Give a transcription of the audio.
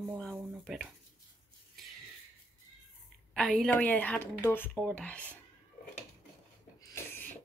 Moda uno, pero ahí la voy a dejar 2 horas.